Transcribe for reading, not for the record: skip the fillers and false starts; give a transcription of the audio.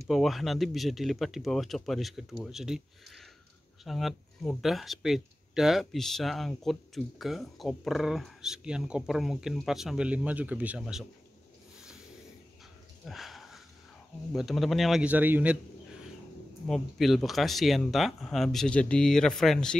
Bawah nanti bisa dilipat di bawah jok baris kedua. Jadi sangat mudah, sepeda bisa angkut juga, koper sekian koper mungkin 4-5 juga bisa masuk. Buat teman-teman yang lagi cari unit mobil bekas Sienta, bisa jadi referensi.